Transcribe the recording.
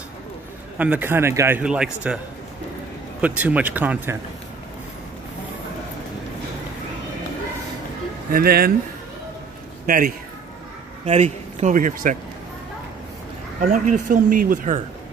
I'm the kind of guy who likes to put too much content. And then, Maddie, come over here for a sec. I want you to film me with her.